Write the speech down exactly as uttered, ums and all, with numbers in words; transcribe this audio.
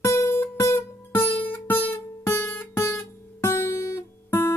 (no speech)